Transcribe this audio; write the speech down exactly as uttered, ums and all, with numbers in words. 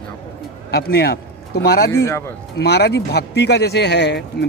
अपने आप। तो महाराज जी, महाराज जी भक्ति का जैसे है।